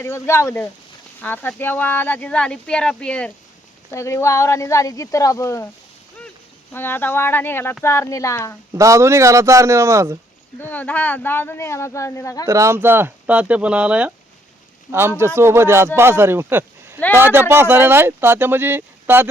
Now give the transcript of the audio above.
दिवस गावलं. आता त्या वालाची झाली पेरापेर, सगळी वावरानी झाली जित्राब. मग आता वाडा निघाला चारणीला. दादू निघाला चारणीला माझं. दादू निघाला चारणीला का? तर आमचा तात्या पण आला या आमच्या सोबत आहे आज पासारे. तात्या पासारे नाही, तात्या म्हणजे तात्या.